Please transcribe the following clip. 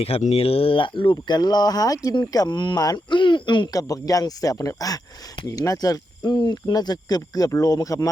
นี่ครับ นี่ละรูปกันหล่อหากินกับหมาน กับบักอย่างแซ่บนะครับ นี่น่าจะเกือบๆ โลมั้งครับ